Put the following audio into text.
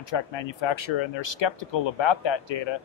Contract manufacturer, and they're skeptical about that data.